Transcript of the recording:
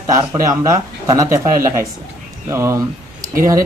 তারপরে আমরা থানাতে এফআইআর লেখাইছি। গিরিহারি।